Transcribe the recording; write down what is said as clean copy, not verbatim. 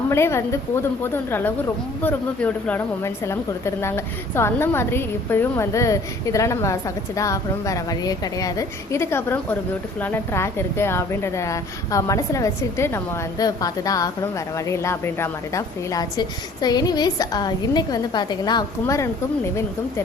நம்மளே வந்து போதும் போதுன்ற அளவுக்கு ரொம்ப ரொம்ப பியூட்டிஃபுல்லான மூமெண்ட்ஸ் எல்லாம் கொடுத்துருந்தாங்க. ஸோ அந்த மாதிரி இப்போயும் வந்து இதெல்லாம் நம்ம சகிச்சு தான் ஆகணும், வேறு வழியே கிடையாது. இதுக்கப்புறம் ஒரு பியூட்டிஃபுல்லான ட்ராக் இருக்குது அப்படின்றத மனசில் வச்சுக்கிட்டு நம்ம வந்து பார்த்து தான் ஆகணும், வேறு வழி இல்லை அப்படின்ற மாதிரி தான் ஃபீல் ஆச்சு. ஸோ எனிவேஸ், இன்னைக்கு வந்து பார்த்தீங்கன்னா குமரனுக்கும் நிவினுக்கும்.